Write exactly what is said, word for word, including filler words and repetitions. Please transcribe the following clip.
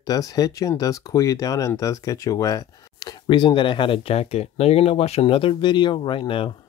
Does hit you and does cool you down and does get you wet. Reason that I had a jacket. Now you're gonna watch another video right now.